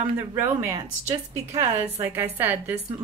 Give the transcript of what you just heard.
The romance, just because, like I said, this